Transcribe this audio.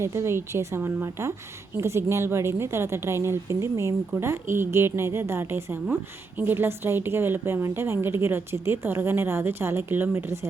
అయితే వెయిట్ చేసామన్నమాట. ఇంకా సిగ్నల్ పడింది, తర్వాత ట్రైన్ వెళ్ళిపోయింది. మేము కూడా ఈ గేట్ని అయితే దాటేసాము. ఇంక ఇట్లా స్ట్రైట్గా వెళ్ళిపోయామంటే వెంకటగిరి వచ్చింది. త్వరగానే రాదు, చాలా కిలోమీటర్స్.